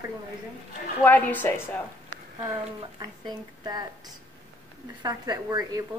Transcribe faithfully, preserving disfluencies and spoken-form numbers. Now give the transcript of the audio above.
Pretty amazing. Why do you say so? Um, I think that the fact that we're able